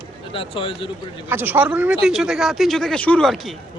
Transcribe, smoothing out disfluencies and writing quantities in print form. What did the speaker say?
এটা চয়েসের উপরে depend। আচ্ছা, সর্বনিম্ন 300 থেকে শুরু আর কি।